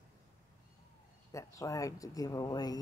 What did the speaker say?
That flag to give away.